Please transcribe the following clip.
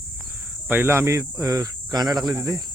पहिला आम्ही कांडा टाकले तिथे.